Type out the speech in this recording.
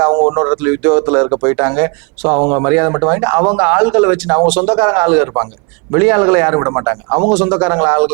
அவங்க இன்னொரு இடத்துல உத்தியோகத்துல இருக்க போயிட்டாங்க. ஸோ அவங்க மரியாதை மட்டும் வாங்கிட்டு அவங்க ஆள்களை வச்சு, அவங்க சொந்தக்காரங்க ஆளுங்க இருப்பாங்க, வெளியாள்களை யாரும் விட மாட்டாங்க. அவங்க சொந்தக்காரங்க ஆள்களை.